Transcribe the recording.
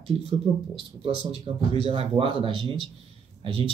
Aquilo que foi proposto. A população de Campo Verde, ela aguarda da gente. A gente